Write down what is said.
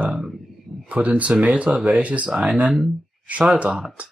Potentiometer, welches einen Schalter hat.